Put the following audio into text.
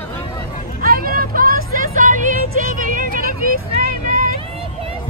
I'm gonna post this on YouTube and you're gonna be famous.